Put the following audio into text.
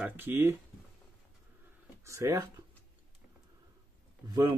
Aqui, certo? Vamos.